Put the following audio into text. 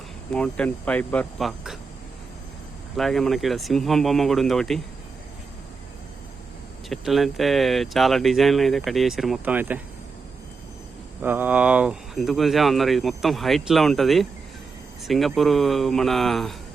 Mountain fibre park. అలాగే మనకి ఇక్కడ సింహం బొమ్మ కూడా ఉంది ఒకటి. చెట్లను అయితే చాలా డిజైన్లు అయితే కట్ చేసారు మొత్తం అయితే. అందుకోసం అన్నారు ఇది మొత్తం హైట్లో ఉంటుంది. సింగపూర్ మన.